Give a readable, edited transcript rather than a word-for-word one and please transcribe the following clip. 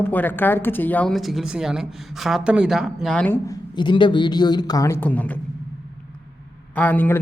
പുരക്കാർക്ക് ചെയ്യാവുന്ന ചികിത്സയാണ്. ഖാത്തം ഇതാ ഞാൻ ഇതിന്റെ വീഡിയോയിൽ കാണിക്കുന്നുണ്ട്. നിങ്ങൾ.